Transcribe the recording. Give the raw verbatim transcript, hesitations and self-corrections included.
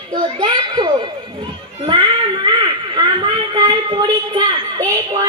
তো দেখো। মা মা, আমার কাল পরীক্ষা, এই।